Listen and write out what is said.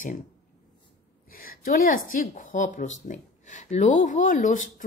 চলে আসছি ঘ প্রশ্নে। লৌহ লোষ্ট্র।